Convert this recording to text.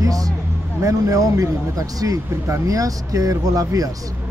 Μένουν όμηροι μεταξύ Πρυτανείας και Εργολαβίας.